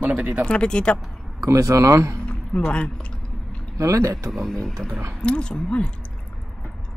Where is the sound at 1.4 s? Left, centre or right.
Right.